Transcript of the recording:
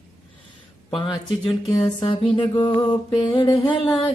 5 जून के सबिन गो पेड़ है।